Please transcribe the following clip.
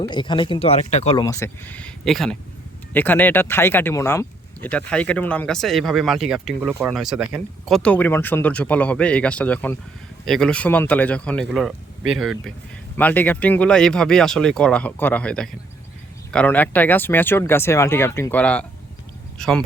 এখানে কিন্তু আরেকটা কলম আছে, এখানে এখানে এটা থাই কাটিমন আম, এটা থাই কাটিমন আম গাছে এইভাবে মাল্টি গ্রাফটিংগুলো করানো হয়েছে। দেখেন কত পরিমাণ সুন্দর ঝোপালো হবে এই গাছটা যখন এগুলো সমান তালে যখন এগুলো বের হয়ে উঠবে। মাল্টি গ্রাফটিংগুলো এইভাবেই আসলে করা হয় দেখেন, কারণ একটা গাছ ম্যাচিওর্ড গাছে মাল্টি গ্রাফটিং করা সম্ভব।